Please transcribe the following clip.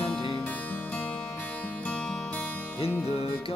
In the